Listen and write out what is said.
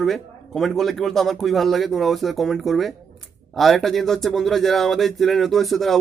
Comment করলে কি বলতো আমার খুবই ভালো লাগে, তোমরা অবশ্যই কমেন্ট করবে। আর একটা জিনিস হচ্ছে বন্ধুরা, যারা আমাদের চ্যানেল নতুন এসেছে তারা।